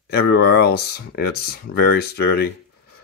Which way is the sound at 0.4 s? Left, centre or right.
Left.